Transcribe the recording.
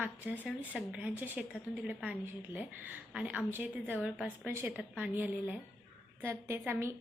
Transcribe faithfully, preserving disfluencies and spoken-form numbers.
मागच्या साईड सगळ्यांच्या शेतातून तिकडे पाणी शिरलं आहे आणि आमच्या इथे जवळपास पण शेतात पाणी आलेलं आहे. तर तेच आम्ही.